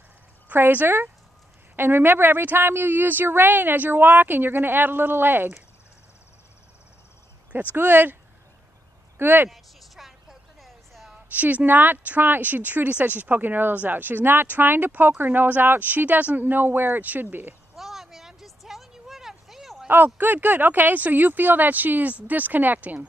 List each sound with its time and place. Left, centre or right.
0.5 s a woman's voice: right
7.7 s speech: right
9.2 s a woman's voice: right
9.5 s a sound: centre
11.3 s a woman's voice: right
17.7 s a sound: centre
19.9 s speech: right